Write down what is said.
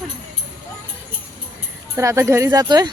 तर आता घरी जातोय.